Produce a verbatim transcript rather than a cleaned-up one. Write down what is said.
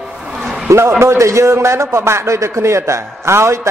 នៅដូចតែយើងដែរនោះ ពិបាកដូចតែគ្នាតាឲ្យ។